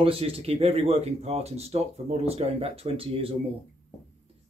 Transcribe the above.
Policy is to keep every working part in stock for models going back 20 years or more.